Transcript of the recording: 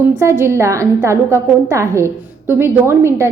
तुमचा जिल्हा आणि तालुका कोणता आहे? तुम्ही 2 मिनिटांच्या.